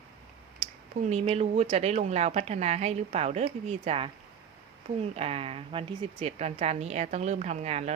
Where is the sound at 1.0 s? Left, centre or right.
Right.